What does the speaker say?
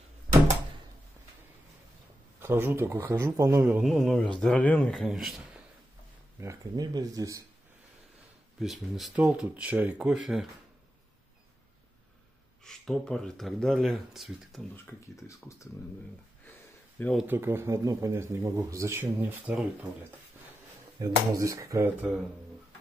Хожу такой, хожу по номеру. Ну, номер здоровенный, конечно. Мягкая мебель здесь. Письменный стол, тут чай, кофе, штопор и так далее. Цветы там даже какие-то искусственные, наверное. Я вот только одно понять не могу. Зачем мне второй туалет? Я думал, здесь какая-то.